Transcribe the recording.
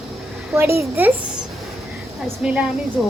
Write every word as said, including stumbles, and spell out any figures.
What is this? अस्मीला आम्ही झोप.